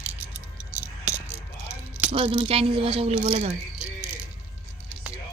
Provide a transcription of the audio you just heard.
বলো, তুমি চাইনিজ ভাষাগুলো বলে দাও।